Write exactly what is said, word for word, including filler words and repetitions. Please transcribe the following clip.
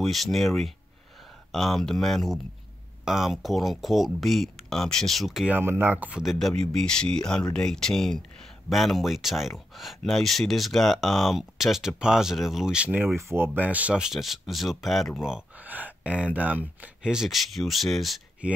Luis Nery, um, the man who, um, quote unquote, beat um, Shinsuke Yamanaka for the W B C one eighteen bantamweight title. Now, you see, this guy um, tested positive, Luis Nery, for a banned substance, zilpaterol. And um, his excuse is he